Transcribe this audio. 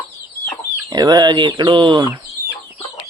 हे बघ इकडून.